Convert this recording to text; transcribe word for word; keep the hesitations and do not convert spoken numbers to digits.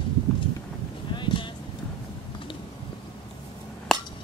All right, Jess.